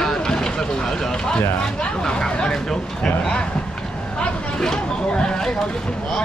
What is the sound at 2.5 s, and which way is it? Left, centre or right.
Speech, centre.